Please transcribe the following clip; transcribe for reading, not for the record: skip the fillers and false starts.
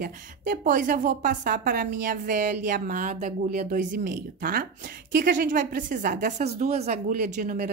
Depois eu vou passar para a minha velha e amada agulha 2,5, tá? O que que a gente vai precisar? Dessas duas agulhas de número